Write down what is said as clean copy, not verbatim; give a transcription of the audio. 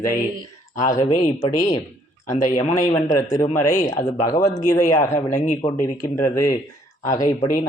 ஆகவே இப்படி அந்த யமனை வென்ற திருமறை அது பகவத்கீதையாக விளங்கி கொண்டிருக்கின்றது. ஆக இப்படி.